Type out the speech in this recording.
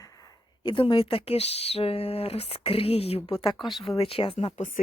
І думаю, таки ж розкрию, бо така ж величезна посилка.